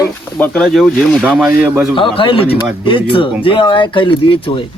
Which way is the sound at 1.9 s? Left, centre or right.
Centre.